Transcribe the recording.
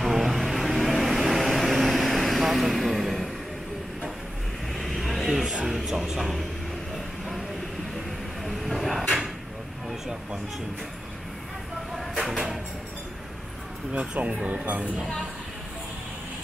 它这个是吃早上，我要拍一下环境，这叫综合汤。